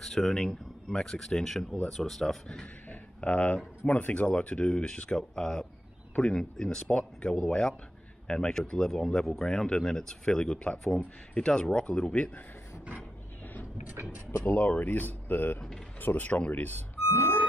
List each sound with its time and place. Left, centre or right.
0.0 s speech: centre
2.9 s speech: left; by 6.8 s centre
6.8 s speech: left
14.4 s speech: left
16.7 s speech: left